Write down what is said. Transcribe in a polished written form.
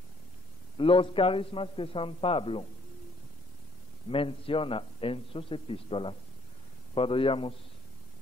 Los carismas que San Pablo menciona en sus epístolas, podríamos